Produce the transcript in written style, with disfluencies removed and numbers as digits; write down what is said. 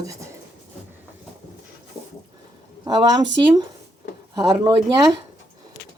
А вам всім гарного дня.